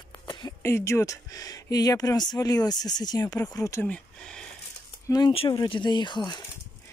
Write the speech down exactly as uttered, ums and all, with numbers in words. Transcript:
Идет. И я прям свалилась с этими прокрутами. Ну ничего, вроде доехала.